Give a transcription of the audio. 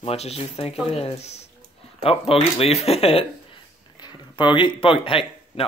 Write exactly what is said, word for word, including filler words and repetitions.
Much as you think it is. Oh, Bogey, leave it. Bogey, Bogey, hey, no.